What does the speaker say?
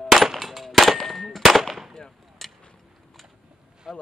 Yeah.